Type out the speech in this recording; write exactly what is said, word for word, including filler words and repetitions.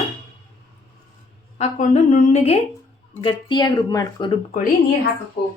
ಹಾಕ್ಕೊಂಡು ನುಣ್ಣಗೆ ಗಟ್ಟಿಯಾಗಿ ರುಬ್ ಮಾಡ್ಕೊ ರುಬ್ಕೊಳ್ಳಿ. ನೀರು ಹಾಕಕ್ಕೆ ಹೋಗ್ಬೇಡಿ.